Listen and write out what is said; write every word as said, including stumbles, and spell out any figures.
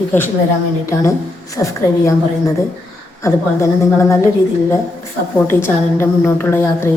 Notification വരാൻ വേണ്ടിയിട്ടാണ് subscribe ചെയ്യാൻ പറയുന്നത്. അതുപോലെ തന്നെ നിങ്ങളെ നല്ല രീതിയിലുള്ള സപ്പോർട്ട് ഈ ചാനലിന്റെ മുന്നോട്ടുള്ള യാത്രയിൽ.